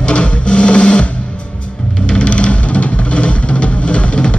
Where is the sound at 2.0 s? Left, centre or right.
Left.